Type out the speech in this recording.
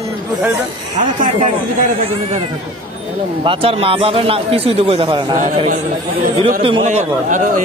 বাচ্চার মা বাবার না কিছুই তো কইতে পারে না, বিরক্তই মনে করবো।